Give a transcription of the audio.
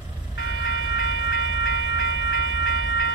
(no speech)